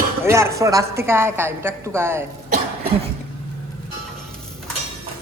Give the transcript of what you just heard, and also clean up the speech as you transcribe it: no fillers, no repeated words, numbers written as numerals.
अरे यार, सोड असते काय काय बी टाकतो काय.